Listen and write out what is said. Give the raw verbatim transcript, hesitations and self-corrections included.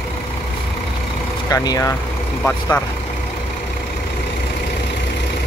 Scania empat star.